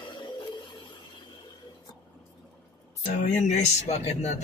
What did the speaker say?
So yan guys, bakit na.